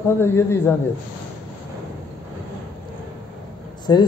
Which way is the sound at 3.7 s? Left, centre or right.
Centre.